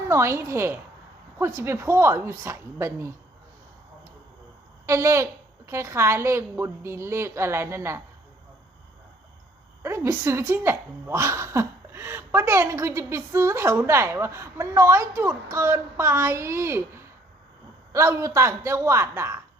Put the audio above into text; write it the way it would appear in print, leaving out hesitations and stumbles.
น้อยแท้ ข้อยสิไปพ้ออยู่ไสบัดนี้ ไอ้เลขคล้ายๆ เลขบนดินเลขอะไรนั่นน่ะ แล้วไปซื้อที่ไหนวะ ประเด็นคือจะไปซื้อแถวไหนวะ มันน้อยจุดเกินไป เราอยู่ต่างจังหวัดอ่ะ